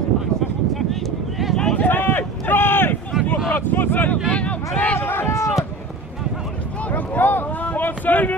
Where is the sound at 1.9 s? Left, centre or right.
Left.